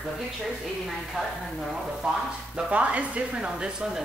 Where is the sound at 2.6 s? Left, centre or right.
Centre.